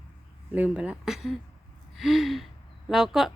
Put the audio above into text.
ลืมไปละ เราก็